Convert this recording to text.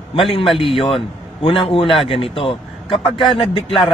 Maling-mali yon. Unang-una ganito, kapag ka nagdeklara